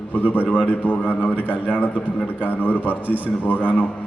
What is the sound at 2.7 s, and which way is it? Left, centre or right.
Speech, right.